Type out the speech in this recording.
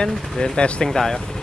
Then testing tayo.